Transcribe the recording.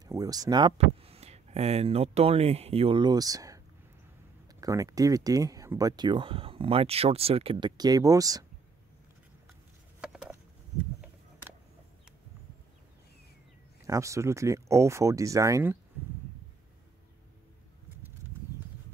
Will snap, and not only you lose connectivity, but you might short circuit the cables. Absolutely awful design.